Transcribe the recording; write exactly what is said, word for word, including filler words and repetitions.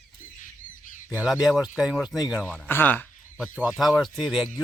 પહેલાં બે વર્ષ, ત્રણ વર્ષ નહીં ગણવાના. હા. પણ ચોથા વર્ષથી રેગ્યુલર.